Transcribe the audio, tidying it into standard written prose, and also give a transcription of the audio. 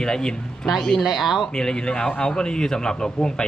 Line in Line in line out มี line in line out out ก็นี่คือสำหรับเราพ่วงไป